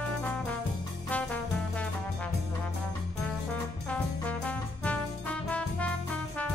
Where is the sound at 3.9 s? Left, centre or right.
Centre.